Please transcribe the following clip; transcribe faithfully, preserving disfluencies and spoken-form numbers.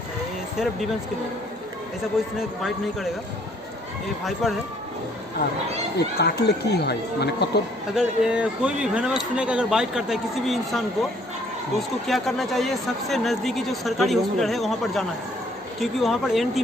ये self defence के लिए, ऐसा कोई स्नेक बाइट नहीं करेगा। ये वाइपर है। আর এ কাটলে কি হয়, মানে কত? अगर ये कोई भी वेनमस स्नेक अगर बाइट करता है किसी भी इंसान को, तो उसको क्या करना चाहिए, सबसे नज़दीकी जो सरकारी हॉस्पिटल है वहाँ पर जाना है, क्योंकि वहाँ पर एंटी।